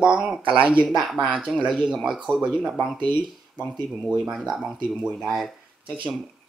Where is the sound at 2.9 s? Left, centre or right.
Right.